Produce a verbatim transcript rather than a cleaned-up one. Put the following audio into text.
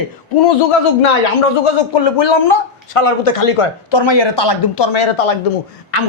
কোনো যোগাযোগ নাই। আমরা যোগাযোগ করলে বললাম না, শালার পুতে খালি কয় তোর মাইয়ারে তালাক দিম, তোর মাইয়ারে তালাক দিমু।